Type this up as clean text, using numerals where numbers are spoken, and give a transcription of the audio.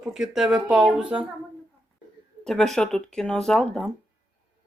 Поки в тебе пауза. Тебе що тут, кінозал, да?